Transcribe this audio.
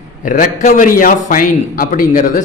Recovery of fine அப்படிங்கிறது.